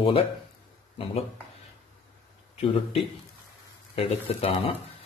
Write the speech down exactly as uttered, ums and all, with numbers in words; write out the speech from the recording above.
നമ്മൾ ചുരുട്ടി എടുത്തിട്ടാണ്.